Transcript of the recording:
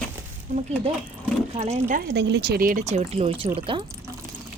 നമുക്കിത് കളയേണ്ട, ഏതെങ്കിലും ചെടിയുടെ ചുവട്ടിൽ ഒഴിച്ചു കൊടുക്കാം.